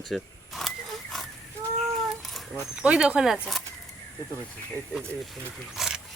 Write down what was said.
ওই তো ওখানে আছে। এই তো রয়েছে, এই।